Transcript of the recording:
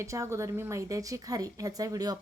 याच्या अगोदर मी मैद्याची खारी ह्याचा व्हिडिओ.